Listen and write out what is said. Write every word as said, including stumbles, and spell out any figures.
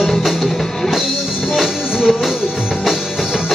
When this money is worth.